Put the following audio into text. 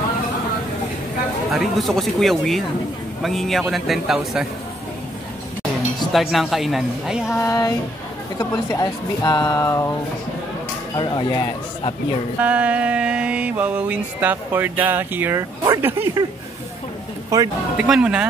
Ari, gusto ko si Kuya Will. Manghingi ako ng 10,000. Ayun, start na ang kainan. Hi, hi! Ito po si SB Au. Oh, yes, up here. Hi! Wowowin stuff for the here. For the here. Tikman mo na.